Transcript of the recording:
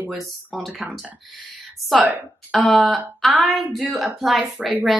Was on the counter. So I do apply fragrance.